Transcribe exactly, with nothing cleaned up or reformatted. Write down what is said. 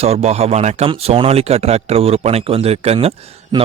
சார்பாக வணக்கம். சோனாலிகா டிராக்டர் விற்பனைக்கு வந்திருக்காங்க. இந்த.